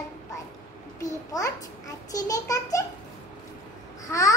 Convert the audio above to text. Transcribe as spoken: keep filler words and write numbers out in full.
বিপদ আছে কাছে। হা।